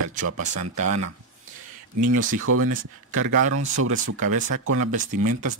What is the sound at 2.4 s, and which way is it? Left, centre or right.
Speech, right.